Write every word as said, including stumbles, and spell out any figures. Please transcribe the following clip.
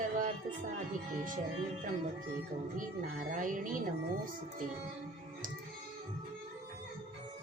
सर्वार्थ साधिके शरण्ये त्र्यंबके गौरी नारायणी नमोस्तुते.